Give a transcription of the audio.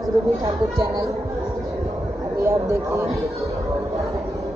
Ruby Thakur channel. अभी आप देखिए।